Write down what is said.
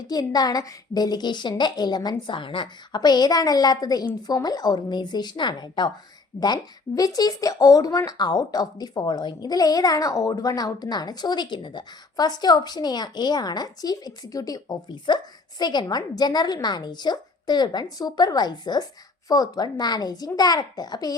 എന്താണ്? ഡെലിഗേഷന്റെ എലമെന്റ്സ് ആണ്. അപ്പോൾ ഏതാണ് അല്ലാത്തത്? ഇൻഫോർമൽ ഓർഗനൈസേഷൻ ആണ് കേട്ടോ. Then which is the odd one out of the following? ഇതിൽ ഏതാണ് odd one out എന്നാണ് ചോദിക്കുന്നത്. First option A ആണ് chief executive officer, second one general manager, third one supervisors, fourth one managing director. അപ്പോൾ